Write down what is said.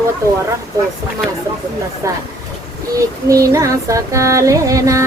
วะโต อะระหะโต สัมมาสัมพุทธัสสะ อิมินา สักกาเรนะ